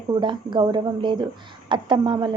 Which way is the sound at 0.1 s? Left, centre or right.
Centre.